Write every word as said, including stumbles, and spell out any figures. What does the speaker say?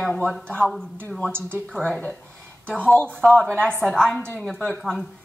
What, how do you want to decorate it? The whole thought when I said I'm doing a book on